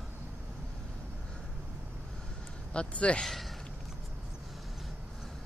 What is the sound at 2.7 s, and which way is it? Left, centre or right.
Speech, centre.